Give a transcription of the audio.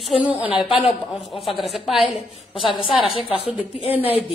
Puisque nous, on n'avait pas, on s'adressait pas à elle, on s'adressait à Rachel Krasso depuis un an et demi.